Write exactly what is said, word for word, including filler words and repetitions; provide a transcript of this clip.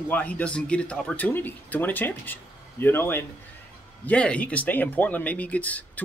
Why he doesn't get the opportunity to win a championship, you know? And yeah, he could stay in Portland. Maybe he gets two.